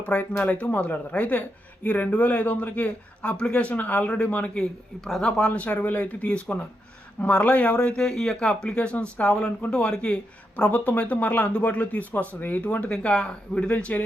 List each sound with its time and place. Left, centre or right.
0.1 s speech: left
4.9 s speech: centre
5.4 s speech: left